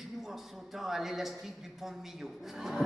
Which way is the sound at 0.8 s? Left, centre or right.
Centre.